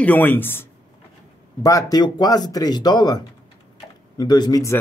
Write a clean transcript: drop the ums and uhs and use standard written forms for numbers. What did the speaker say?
Bilhões. Bateu quase 3 dólares em 2017.